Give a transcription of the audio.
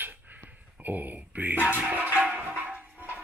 Oh, baby.